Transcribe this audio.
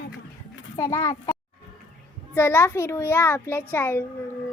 चला आता चला फिरूया आपल्या चॅनल.